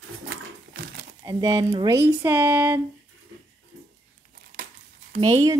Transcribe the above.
And then raisin, mayonnaise.